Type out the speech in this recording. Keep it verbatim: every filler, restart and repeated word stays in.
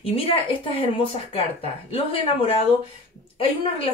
Y mira estas hermosas cartas. Los enamorados, hay una relación.